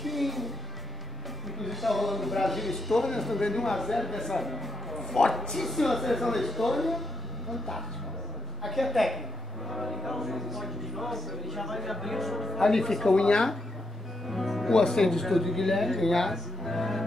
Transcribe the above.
Inclusive está rolando Brasil e Estônia, estão ganhando 1-0 dessa fortíssima seleção da Estônia. Fantástico. Aqui é técnica. Ali fica o Inhá, o assento de estúdio Guilherme, Inhá.